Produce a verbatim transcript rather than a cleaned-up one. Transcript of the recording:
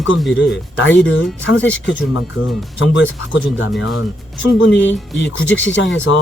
인건비를 나이를 상쇄시켜 줄 만큼 정부에서 바꿔준다면 충분히 이 구직 시장에서.